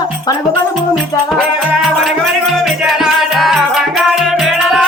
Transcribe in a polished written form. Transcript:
పలుకు పలుకు మిద్దెలాట.